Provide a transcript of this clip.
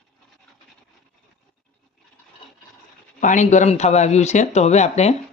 પાણી ગરમ થવા આવ્યું છે, તો હવે આપણે